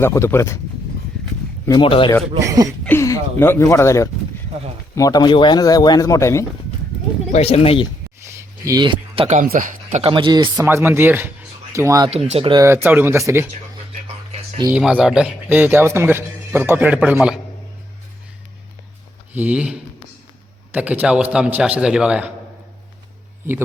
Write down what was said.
दाखवतो परत मी मोठा झाल्यावर. मी मोठा झाल्यावर, मोठा म्हणजे वयानंच आहे, वयानंच मोठा आहे मी, पैशानं नाही. ही तका आमचा तका म्हणजे समाज मंदिर किंवा तुमच्याकडं चावडी म्हणत असतील. ही माझा अड्डा आहे. ए, ते आवाज कमी कर, परत कॉपीराईट पडेल मला. ही तक्याची अवस्था आमची अशी झाली बघा. इथं.